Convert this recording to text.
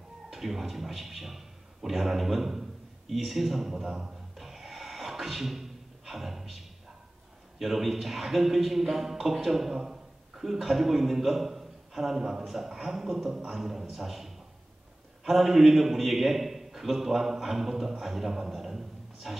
두려워하지 마십시오. 우리 하나님은 이 세상보다 더 크신 하나님이십니다. 여러분이 작은 근심과 걱정과 그 가지고 있는 것 하나님 앞에서 아무것도 아니라는 사실이고 하나님을 믿는 우리에게 그것 또한 아무것도 아니라고 한다는 사실.